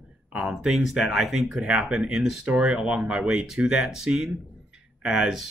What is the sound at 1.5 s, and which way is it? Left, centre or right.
Speech, right.